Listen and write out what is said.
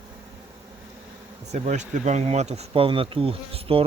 Це, бачите, банкомат впав на ту сторону.